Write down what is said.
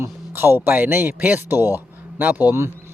เข้าไปใน Play Store นะครับผม